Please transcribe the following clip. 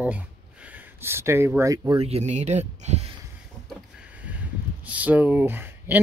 Stay right where you need it. So